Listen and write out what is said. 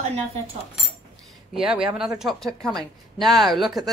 Another top tip. Yeah, we have another top tip coming. Now, look at this.